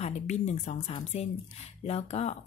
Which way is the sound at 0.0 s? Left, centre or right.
Left.